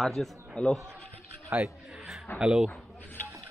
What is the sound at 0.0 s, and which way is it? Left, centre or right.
Speech, centre.